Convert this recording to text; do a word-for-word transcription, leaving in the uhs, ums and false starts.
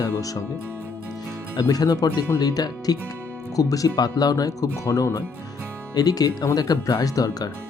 হবে ওর সঙ্গে। আর মেশানোর পর দেখুন লেডিটা ঠিক খুব বেশি পাতলাও নয়, খুব ঘনও নয়। এদিকে আমাদের একটা ব্রাশ দরকার।